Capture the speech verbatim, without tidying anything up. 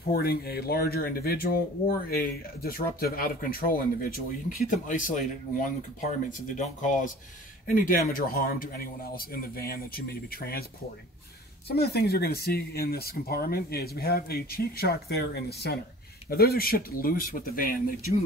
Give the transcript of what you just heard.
Transporting a larger individual or a disruptive, out of control individual, you can keep them isolated in one compartment so they don't cause any damage or harm to anyone else in the van that you may be transporting. Some of the things you're gonna see in this compartment is we have a cheek chock there in the center. Now those are shipped loose with the van. They do